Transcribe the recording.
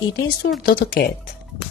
I nisur do të ketë.